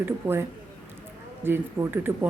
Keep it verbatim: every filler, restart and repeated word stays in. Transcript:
போகிறேன். ஜீன்ஸ் போட்டுட்டு போ.